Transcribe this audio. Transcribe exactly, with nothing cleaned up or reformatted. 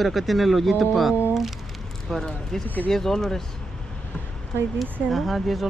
Pero acá tiene el hoyito pa- Oh, para, dice que diez dólares. Ahí dice, ¿no? Ajá, diez dólares.